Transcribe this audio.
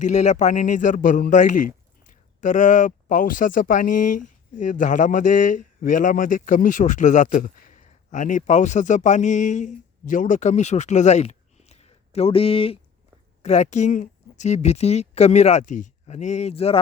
दिलेल्या पाण्याने जर भरून राहिली तर पावसाचं पाणी झाडामध्ये, वेलामध्ये कमी शोषलं जातं आणि पावसाचं पाणी जेवढं कमी शोषलं जाईल तेवढी क्रॅकिंगची भीती कमी राहते. आणि जर